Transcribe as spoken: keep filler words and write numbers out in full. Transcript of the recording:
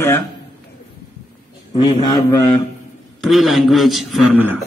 We have uh, three language formula.